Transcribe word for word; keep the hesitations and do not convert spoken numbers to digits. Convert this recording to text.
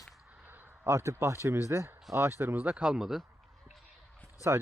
Artık bahçemizde, ağaçlarımızda kalmadı. Sadece